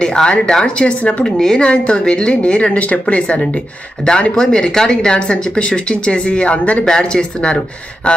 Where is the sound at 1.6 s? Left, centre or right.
Left.